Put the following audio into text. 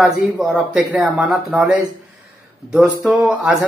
राजीव और आप देख रहे हैं अमानत नॉलेज। दोस्तों आज।